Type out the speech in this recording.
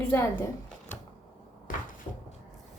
Güzeldi.